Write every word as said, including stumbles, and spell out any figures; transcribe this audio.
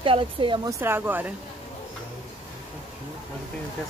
Aquela que você ia mostrar agora. Mas eu tenho.